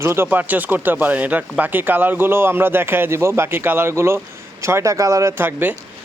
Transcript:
দ্রুত পারচেস করতে পারেন। এটা বাকি কালারগুলো আমরা দেখায় দিব। বাকি কালারগুলো 6টা কালারের থাকবে।